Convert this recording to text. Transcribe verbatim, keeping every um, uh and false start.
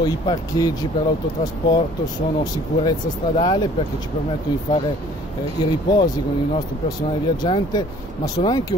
I parcheggi per l'autotrasporto sono sicurezza stradale perché ci permettono di fare eh, i riposi con il nostro personale viaggiante, ma sono anche